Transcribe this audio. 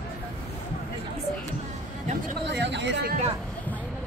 飲水我哋有嘢食㗎。